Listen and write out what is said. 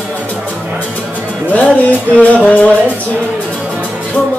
Nu er det der, hvor alting kommer.